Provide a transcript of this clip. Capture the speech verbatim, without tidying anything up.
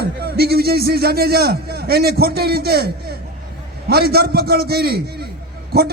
દિગ્વિજયસિંહ જાડેજા, એને ખોટી રીતે મારી ધરપકડ કરી. ખોટી.